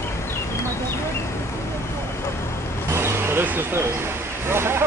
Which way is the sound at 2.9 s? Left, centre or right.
Right.